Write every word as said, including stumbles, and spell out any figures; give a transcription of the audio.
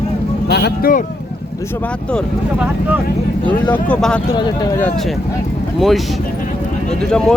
বাহাত্তর। দুশো বাহাত্তর, দুই লক্ষ বাহাত্তর হাজার টাকা যাচ্ছে মহিষ, এই দুটো মহিষ।